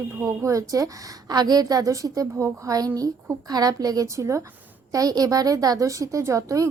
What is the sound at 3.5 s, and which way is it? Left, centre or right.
Speech, right.